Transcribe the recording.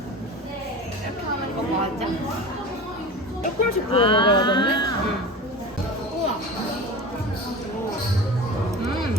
이렇게 하는 거 맞아? 조금씩 부어 먹어야 되네. 응. 우와.